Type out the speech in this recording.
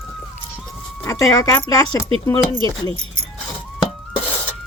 आता हे बघा, आपलं असं पीठ मळून घेतलंय.